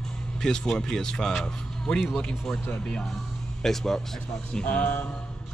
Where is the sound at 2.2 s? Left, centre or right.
Centre.